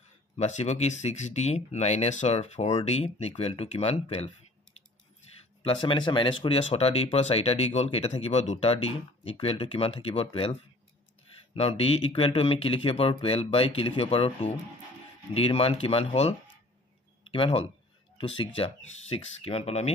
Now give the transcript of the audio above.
বাচিব কি? 6 D মাইনাছৰ 4 D equal to কিমান? 12। প্লাছে মাইনাছে মাইনাছ কৰি দিয়া, ছটা ডিৰ পৰা চাৰিটা ডি গ'ল, কেইটা থাকিব? দুটা D equal to কিমান থাকিব? 12। Now d equal to আমি কি লিখিব পাৰোঁ? 12 বাই কি লিখিব পাৰোঁ? টু। ডিৰ মান কিমান হ'ল? কিমান হ'ল? টু ছিক্স জা ছিক্স। কিমান পালোঁ আমি?